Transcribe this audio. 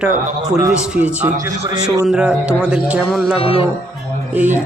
পরিবেশ পেয়েছি। সো বন্ধুরা, তোমাদের কেমন লাগলো এই?